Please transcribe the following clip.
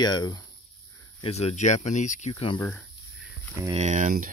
Is a Japanese cucumber, and